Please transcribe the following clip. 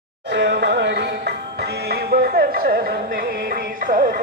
ജീവദർശനം നേടി.